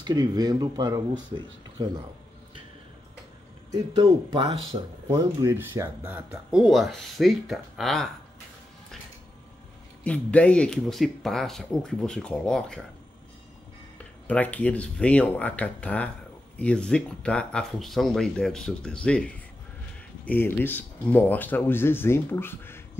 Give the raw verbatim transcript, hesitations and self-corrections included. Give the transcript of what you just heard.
Escrevendo para vocês do canal. Então o pássaro, quando ele se adapta ou aceita a ideia que você passa ou que você coloca, para que eles venham acatar e executar a função da ideia dos seus desejos, eles mostram os exemplos.